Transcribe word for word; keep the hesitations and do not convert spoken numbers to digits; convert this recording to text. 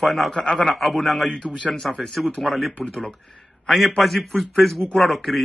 Fana a kana abonné an ka YouTube chaîne sanfɛ, Segu Tunkara le politologue. An ye page Facebook kura dɔ créer.